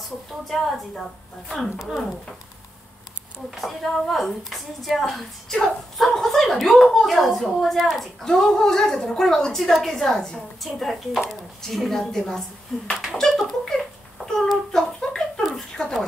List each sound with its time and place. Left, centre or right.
1.5 s a woman's voice: centre
3.4 s a woman's voice: centre
8.2 s a woman's voice: centre
14.2 s child singing: centre
14.5 s a sound: centre
15.7 s dog: centre